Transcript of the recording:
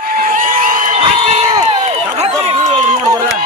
ನೋಡ್ಬರ.